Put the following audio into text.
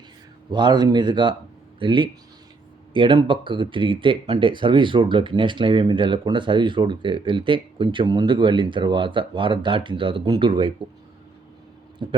వారధి మీదుగా వెళ్ళి ఎడం పక్కకు తిరిగితే, అంటే సర్వీస్ రోడ్లోకి, నేషనల్ హైవే మీద వెళ్ళకుండా సర్వీస్ రోడ్డుకి వెళ్తే కొంచెం ముందుకు వెళ్ళిన తర్వాత వారధి దాటిన తర్వాత గుంటూరు వైపు.